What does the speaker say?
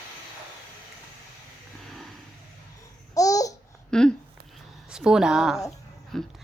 స్పూనా?